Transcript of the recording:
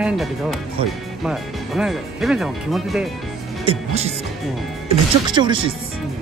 ないんだけど、はい。まあ、せめても気持ちで。え、マジっすか？うん。めちゃくちゃ嬉しいっす。